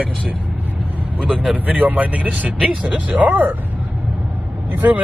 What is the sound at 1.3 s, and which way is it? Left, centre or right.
Speech, centre.